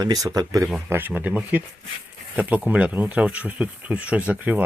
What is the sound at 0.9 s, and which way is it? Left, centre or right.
Speech, right.